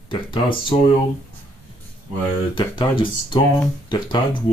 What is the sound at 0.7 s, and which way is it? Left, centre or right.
Speech, centre.